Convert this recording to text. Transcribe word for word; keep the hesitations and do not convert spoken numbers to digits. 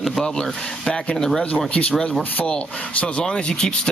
The bubbler back into the reservoir and keeps the reservoir full. So as long as you keep